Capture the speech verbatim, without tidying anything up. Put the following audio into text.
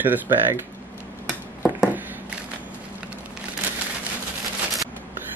To this bag.